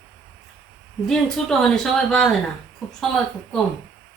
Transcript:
দিন ছোট হয়নি, সময় পাওয়া যায় না, খুব সময় খুব কম।